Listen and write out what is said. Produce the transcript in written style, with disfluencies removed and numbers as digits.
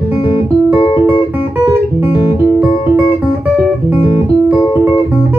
(no speech)